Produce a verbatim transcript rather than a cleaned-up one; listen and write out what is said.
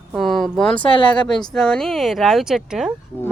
Bonsai లాగా పెంచుదామని రావి చెట్టు.